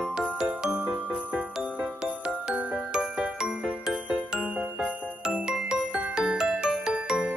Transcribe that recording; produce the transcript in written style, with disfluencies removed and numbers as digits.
(no speech)